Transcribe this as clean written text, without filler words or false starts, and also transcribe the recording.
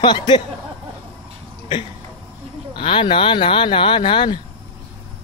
આન આન આન આન આન.